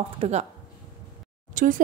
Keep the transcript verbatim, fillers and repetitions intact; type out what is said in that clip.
సాఫ్ట్గా. చూసే.